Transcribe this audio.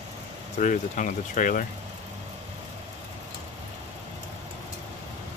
through the tongue of the trailer.